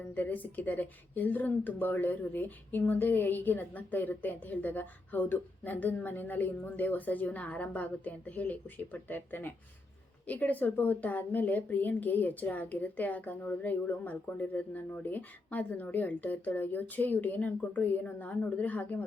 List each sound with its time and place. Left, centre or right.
0.1 s speech: left